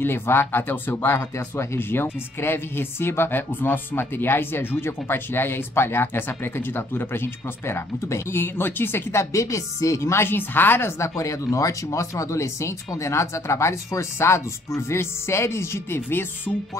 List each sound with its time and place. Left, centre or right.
0.0 s speech: left
11.0 s speech: left